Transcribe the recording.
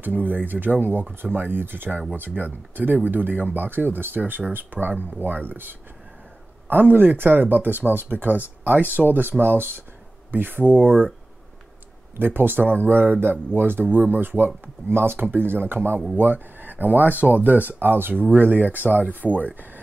Afternoon, ladies and gentlemen. Welcome to my YouTube channel once again. Today we do the unboxing of the SteelSeries Prime Wireless. I'm really excited about this mouse because I saw this mouse before they posted on Reddit that was the rumors what mouse company is going to come out with what. And when I saw this, I was really excited for it.